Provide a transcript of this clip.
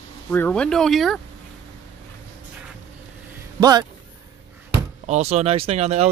Rear window here. But also a nice thing on the